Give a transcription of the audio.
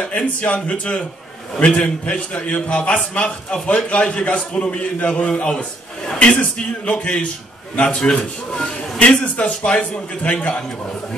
Enzianhütte mit dem Pächter-Ehepaar. Was macht erfolgreiche Gastronomie in der Rhön aus? Ist es die Location? Natürlich. Ist es das Speisen- und Getränkeangebot?